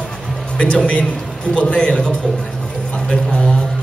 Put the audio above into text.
เบนจามินพี่โปเต้แล้วก็ผมนะครับผมฝากด้วยครับ